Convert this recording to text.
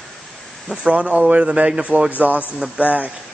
In the front all the way to the MagnaFlow exhaust in the back.